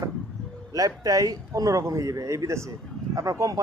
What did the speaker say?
লাইফটাই অন্যরকম হয়ে যাবে এই বিদেশে। আপনার কোম্পানি।